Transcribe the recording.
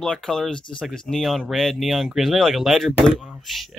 Block colors, just like this neon red, neon green, maybe like a lighter blue. Oh shit.